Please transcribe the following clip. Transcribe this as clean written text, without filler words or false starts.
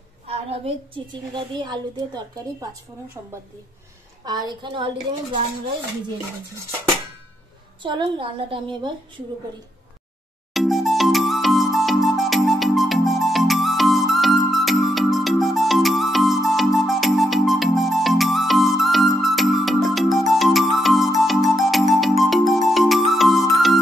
আর হবে চিচিঙ্গা দিয়ে আলু দিয়ে তরকারি, পাঁচফোড়ন সম্বাদ দিয়ে। আর এখানে অলরেডি আমি ব্রাউন রাইস ভিজিয়ে রেখেছি। চলো রান্নাটা আমি এবার শুরু করি।